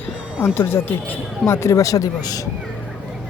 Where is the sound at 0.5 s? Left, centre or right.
Left.